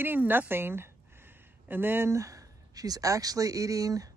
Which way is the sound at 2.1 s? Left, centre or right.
Right.